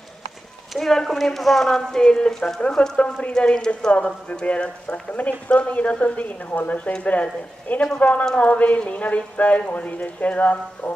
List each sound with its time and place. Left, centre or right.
0.7 s speech: centre; by 10.9 s left